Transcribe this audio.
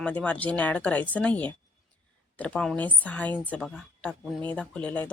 मध्ये margin add करायचं नाही आहे. तर 5.75 इंच बघा टाकून मी दाखवलेलं आहे.